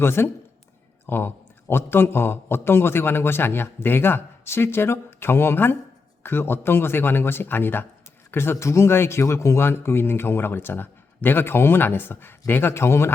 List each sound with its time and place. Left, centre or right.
0.0 s speech: left